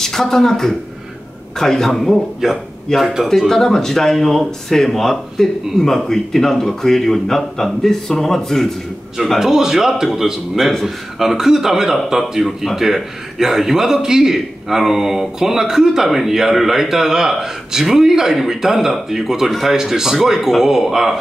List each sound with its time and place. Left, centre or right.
0.0 s speech: centre
2.4 s speech: centre
2.9 s speech: centre
9.4 s speech: centre
11.2 s speech: centre